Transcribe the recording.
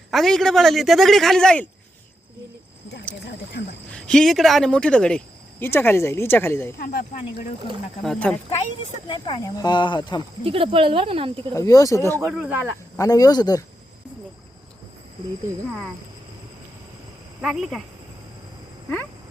अगं इकडे पळाली, त्या दगडी खाली जाईल. जाऊ द्या, जाऊ द्या, थांबा. ही इकडे आणि मोठी दगड आहे, हिच्या खाली जाईल, हिच्या खाली जाईल. थांबा, पाणी गडूळ करू नका. हा, थांब. काही दिसत नाही पाण्यामध्ये. हा हा थांब. तिकडे पळेल बरं का नाना, तिकडे. हा, व्यवस्थित धर. गडूळ झाला. आणि व्यवस्थित धर. हा, लागली का? हा.